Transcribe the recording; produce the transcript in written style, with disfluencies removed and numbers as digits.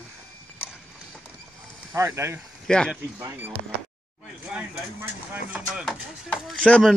All right, Dave. Yeah. You got to keep banging on it. Make the same, Dave. Make the same as the mud. 7.